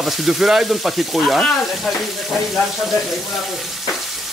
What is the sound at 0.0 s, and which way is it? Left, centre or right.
Frying, centre.